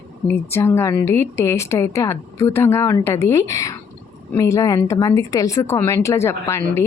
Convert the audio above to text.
నిజంగా అండి, టేస్ట్ అయితే అద్భుతంగా ఉంటుంది. మీలో ఎంతమందికి తెలుసు కామెంట్లో చెప్పండి.